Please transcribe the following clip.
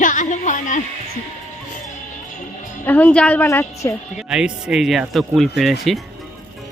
এখন জাল বানাচ্ছে। গাইস, এই যে এত কুল পেরেছি।